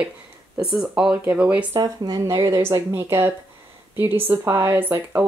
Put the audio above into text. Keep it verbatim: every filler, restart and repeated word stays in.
This is all giveaway stuff, and then there there's like makeup, beauty supplies, like a